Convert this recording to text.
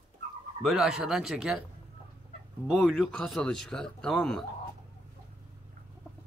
Böyle aşağıdan çeker. Boylu kasalı çıkar. Tamam mı?